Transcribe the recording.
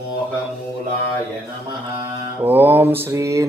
మోహమూలాయ నమః. ఓం శ్రీ.